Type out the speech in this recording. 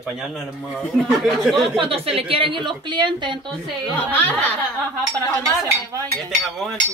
Pañal no le mueva uno. No, cuando se le quieren ir los clientes, entonces ajá, para que no se le vayan. Este jabón es.